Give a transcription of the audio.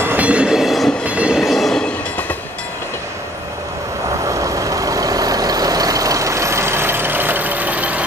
(no speech)